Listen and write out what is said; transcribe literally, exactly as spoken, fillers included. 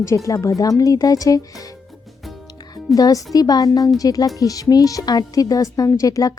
જેટલા બદામ લીધા છે, દસથી બાર નંગ જેટલા કિશમિશ, આઠથી દસ નંગ જેટલા.